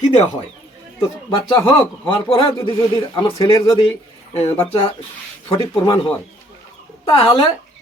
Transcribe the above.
দেওয়া হয়। তো বাচ্চা হোক, হওয়ার পরে যদি যদি আমার ছেলের যদি বাচ্চা সঠিক প্রমাণ হয় তাহলে।